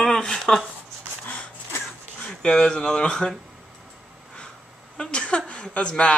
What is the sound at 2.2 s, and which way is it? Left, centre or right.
Speech, centre.